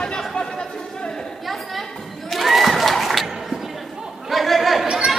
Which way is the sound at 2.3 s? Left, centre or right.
Centre.